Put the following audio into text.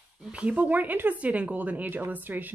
People weren't interested in Golden Age illustration.